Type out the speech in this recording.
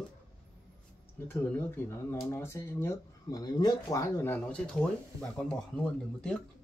Nó thừa nước thì nó sẽ nhớt, mà nó nhớt quá rồi là nó sẽ thối, bà con bỏ luôn, đừng có tiếc.